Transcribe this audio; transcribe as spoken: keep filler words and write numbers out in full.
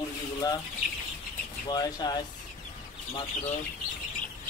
মুরগিগুলা বয়স আজ মাত্র।